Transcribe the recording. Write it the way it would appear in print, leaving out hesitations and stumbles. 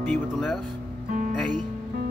B with the left, A,